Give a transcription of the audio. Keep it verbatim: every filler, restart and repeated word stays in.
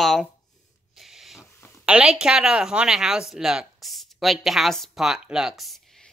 I like how the haunted house looks. Like the house part looks.